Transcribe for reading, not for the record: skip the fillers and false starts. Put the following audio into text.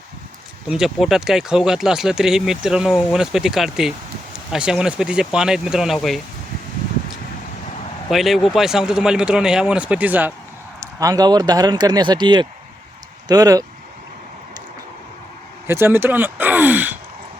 तुमच्या पोटात काही खाऊ घातलं असलं तरी हे मित्रांनो वनस्पती काढते. अशा वनस्पतीचे पान आहेत मित्रांनो. काही पहिला एक उपाय सांगतो तुम्हाला मित्रांनो ह्या वनस्पतीचा अंगावर धारण करण्यासाठी एक. तर ह्याचा मित्रांनो.